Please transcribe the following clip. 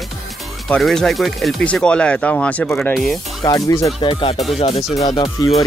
परवेश भाई को एक LP से कॉल आया था, वहाँ से पकड़ा ये। काट भी सकता है, काटा तो ज़्यादा से ज़्यादा फीवर।